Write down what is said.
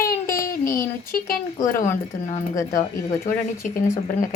అండి, నేను చికెన్ కూర వండుతున్నాను కదా. ఇదిగో చూడండి, చికెన్ శుభ్రంగా.